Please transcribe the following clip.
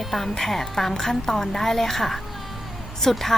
ตามแถบตามขั้นตอนได้เลยค่ะ สุดท้าย